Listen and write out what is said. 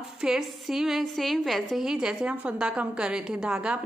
फिर सेम वैसे ही जैसे हम फंदा कम कर रहे थे, धागा।